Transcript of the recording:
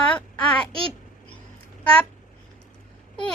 อาอิบ กับ